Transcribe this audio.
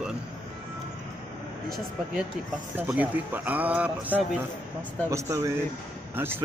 Di siya spaghetti, pasta. Spaghetti pa. Ah, pasta with Pasta with. Ah,